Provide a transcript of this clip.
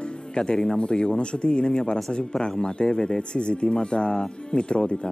Κατερίνα μου, το γεγονός ότι είναι μια παράσταση που πραγματεύεται έτσι ζητήματα μητρότητας,